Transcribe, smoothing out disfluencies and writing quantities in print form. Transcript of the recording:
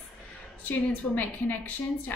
Students will make connections to